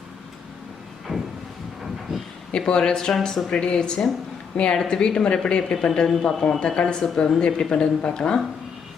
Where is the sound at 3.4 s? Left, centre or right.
Left.